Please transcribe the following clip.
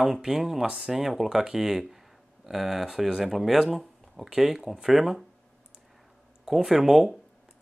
Um PIN, uma senha, vou colocar aqui só de exemplo mesmo. Ok, confirma. Confirmou.